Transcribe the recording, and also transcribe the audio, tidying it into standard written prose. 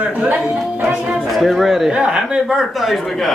Let's get ready. Yeah, how many birthdays we got?